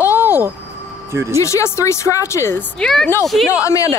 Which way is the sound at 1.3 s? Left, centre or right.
Left.